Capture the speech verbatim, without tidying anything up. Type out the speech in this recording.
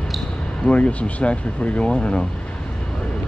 You want to get some snacks before you go on or no?